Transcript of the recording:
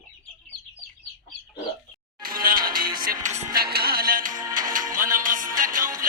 దేశ పుస్తకాలను మన మస్తకంలో.